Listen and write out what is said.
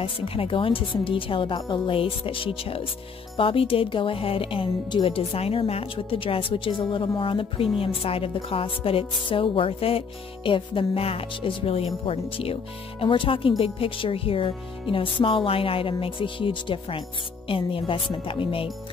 And kind of go into some detail about the lace that she chose. Bobbie did go ahead and do a designer match with the dress, which is a little more on the premium side of the cost, but it's so worth it if the match is really important to you. And we're talking big picture here, you know, small line item makes a huge difference in the investment that we make.